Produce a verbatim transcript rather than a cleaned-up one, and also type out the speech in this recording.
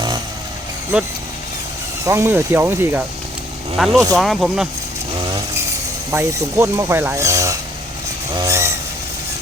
รถ สองมือเที่ยวจังซี่ก็ ตันโลสองครับผมเนาะ ใบตุงโคนไม่ค่อยไหลาย